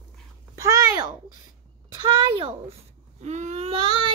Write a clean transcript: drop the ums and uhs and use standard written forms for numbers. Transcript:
Piles, tiles, miles.